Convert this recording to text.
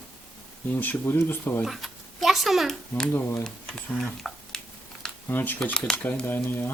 Інші будеш доставати? Я сама. Ну давай. Щось воно. Ну чекай, чекай, чекай, дай ну я.